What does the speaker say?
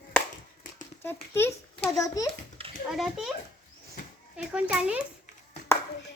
36, 37, 38, 39.